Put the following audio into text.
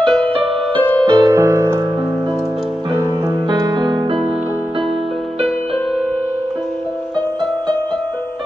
(no speech)